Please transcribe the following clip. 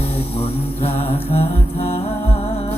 ทมนตราคาถา